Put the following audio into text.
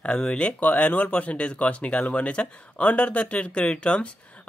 हामीले annual percentage cost निकाल्नुपर्ने छ। Under the trade credit terms.